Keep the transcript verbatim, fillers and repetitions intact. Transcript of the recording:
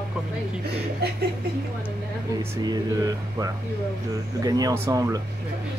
Comme une équipe. Et, Et essayer de, voilà, de, de gagner ensemble.